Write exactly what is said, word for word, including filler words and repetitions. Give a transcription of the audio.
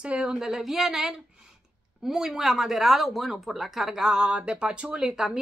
Sé de dónde le vienen. Muy, muy amaderado, bueno, por la carga de pachuli también.